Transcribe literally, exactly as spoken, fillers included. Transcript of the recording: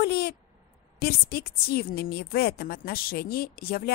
Более перспективными в этом отношении являются